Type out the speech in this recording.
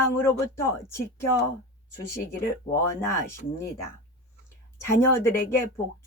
재앙으로부터 지켜 주시기를 원하십니다. 자녀들에게 복